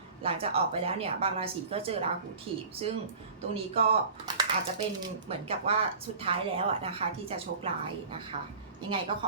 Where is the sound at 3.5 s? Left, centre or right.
Right.